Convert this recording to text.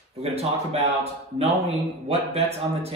We're going to talk about knowing what bets on the